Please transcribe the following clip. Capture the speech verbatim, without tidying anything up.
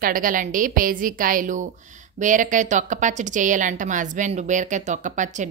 కడగాలండి. పేజీకాయలు, బీరకాయ తొక్క పచ్చడి చేయాలంట మా హస్బెండ్, బీరకాయ తొక్క పచ్చడి.